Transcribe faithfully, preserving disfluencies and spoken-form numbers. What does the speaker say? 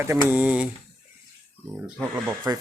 ก็จะมี มีพวกระบบไฟ